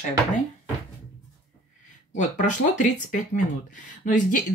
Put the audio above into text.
Вот, прошло 35 минут. Но здесь,